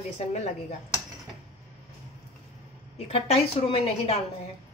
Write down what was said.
बेसन में लगेगा। इकट्ठा ही शुरू में नहीं डालना है।